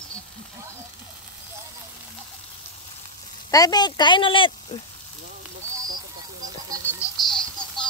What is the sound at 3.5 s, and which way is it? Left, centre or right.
Speech, centre.